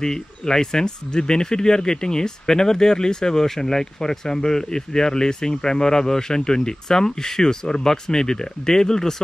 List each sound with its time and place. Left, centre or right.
0.0 s speech: centre